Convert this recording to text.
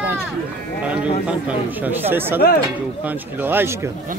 55 56 355 кило. Айшка.